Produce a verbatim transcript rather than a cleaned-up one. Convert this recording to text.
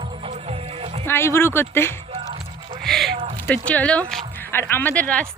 আইবুড়ো করতে। তো চলো, আর আমাদের রাস্তা।